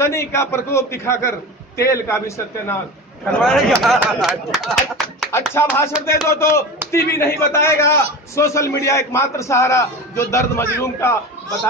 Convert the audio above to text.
शनि का प्रकोप दिखाकर तेल का भी सत्यानाश करवाएगा। अच्छा भाषण दे दो तो टीवी नहीं बताएगा। सोशल मीडिया एकमात्र सहारा जो दर्द मजलूम का बता।